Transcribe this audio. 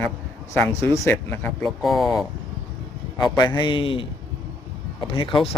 ครับ สั่งซื้อเสร็จนะครับ แล้วก็ เอาไปให้เขา